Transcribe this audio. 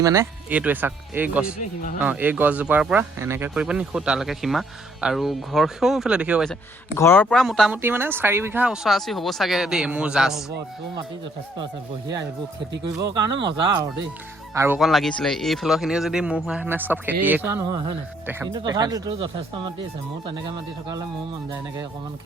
মানে এইটোৱে চাওক, এই গছ। এইটোৱে সীমা হয়। অঁ, এই গছজোপাৰ পৰা এনেকৈ কৰি পিনি সৌ তালৈকে সীমা। আৰু ঘৰ সৌফালে দেখিব পাইছে। ঘৰৰ পৰা মোটামুটি মানে 4 বিঘা ওচৰা ওচৰি হ'ব চাগে দেই মোৰ জাজ। হ'ব, তোৰ মাটি যথেষ্ট আছে, বঢ়িয়া। এইবোৰ খেতি কৰিবৰ কাৰণে মজা আৰু দেই। আৰু অকণ লাগিছিলে, এইফালৰখিনিও যদি মোৰ হোৱা হেনে চব খেতিয়ে। এই চোৱা নহয়, হয় নাই? কিন্তু তথাপিতো তোৰ যথেষ্ট মাটি আছে। মোৰ তেনেকে মাটি থকা হ'লে মোৰ মন যায় এনেকে অকণমান।